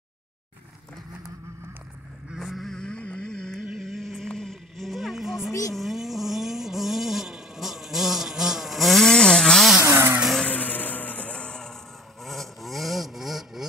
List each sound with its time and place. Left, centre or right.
2.4 s vehicle: centre
2.8 s vehicle: left
3.5 s a sound: centre
5.8 s vehicle: centre
9.8 s vehicle: right
10.4 s vehicle: left; by 11.7 s centre
12.2 s vehicle: centre